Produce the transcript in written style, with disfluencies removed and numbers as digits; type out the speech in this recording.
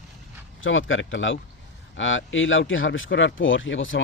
চমৎকার একটা লাউ। আর এই লাউটি হারভেস্ট করার পর এবছর।